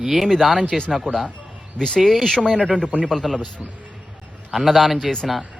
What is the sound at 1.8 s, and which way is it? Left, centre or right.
Speech, centre.